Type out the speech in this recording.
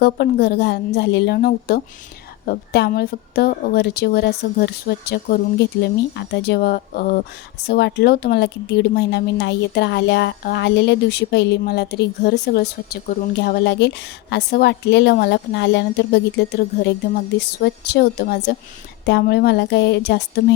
पण घर घाण झालेलं नव्हतं. त्यामुळे फक्त वरचेवर असं घर स्वच्छ करून घेतलं मी. आता जेव्हा असं वाटलं होतं मला की 1.5 महिना मी नाही आहे, तर आलेल्या दिवशी पहिले मला तरी घर सगळं स्वच्छ करून घ्यावं लागेल असं वाटलेलं मला. पण आल्यानंतर बघितलं तर घर एकदम अगदी स्वच्छ होतं माझं. त्यामुळे मला काय जास्त.